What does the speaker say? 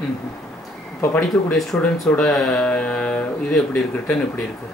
இப்போ படிக்கக்கூடிய ஸ்டூடெண்ட்ஸோட இது எப்படி இருக்குது, ரிட்டர்ன் எப்படி இருக்குது?